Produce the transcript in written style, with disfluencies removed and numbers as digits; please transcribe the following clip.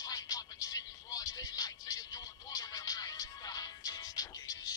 Pipe popping shit in broad daylight, niggas, you a corner at night. Stop.